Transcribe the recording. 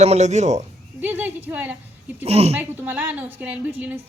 म्हणलं दिलं. दे जायची ठेवायला. इतकी चांगली बायको तुम्हाला नवस केल्या आणि भेटली नसती.